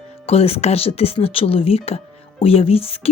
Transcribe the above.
Коли скаржитесь на чоловіка, уявіть, скільки